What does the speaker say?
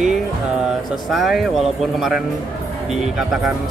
Selesai, walaupun kemarin dikatakan.